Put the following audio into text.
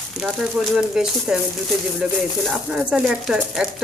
ডাঁটার পরিমাণ বেশি, তাই আমি দুটো জিপলকে রেখেছিলাম। আপনারা চাইলে একটা একটা।